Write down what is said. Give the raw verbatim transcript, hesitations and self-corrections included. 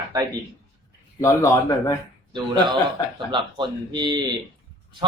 ใต้ดิน ร้อนๆหน่อยไหม ดูแล้วสำหรับคนที่